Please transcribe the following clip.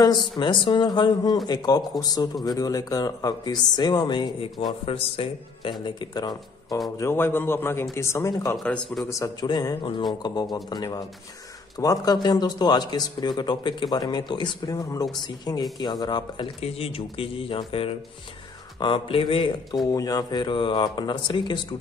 Friends, मैं सुरेंद्र हाजिर हूँ एक और खूबसूरत वीडियो लेकर आपकी सेवा में एक बार फिर से पहले की तरह। और जो भाई बंधु अपना कीमती समय निकालकर इस वीडियो के साथ जुड़े हैं उन लोगों का बहुत बहुत धन्यवाद। तो बात करते हैं दोस्तों आज के इस वीडियो के टॉपिक के बारे में। तो इस वीडियो में हम लोग सीखेंगे कि अगर आप LKG, UKG या फिर प्लेवे तो या फिर आप नर्सरी के स्टूडेंट।